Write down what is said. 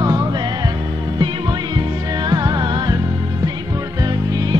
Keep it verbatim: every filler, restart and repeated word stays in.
Ti moj qan, si kur të.